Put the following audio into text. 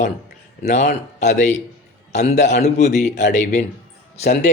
நான் அந்த அனுபூதி அடைவேன்.